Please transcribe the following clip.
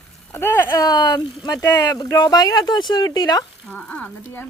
അത് മറ്റേ ഗ്രോ ബാഗിനകത്ത് വെച്ചത് കിട്ടിയില്ല. എന്നിട്ട് ഞാൻ.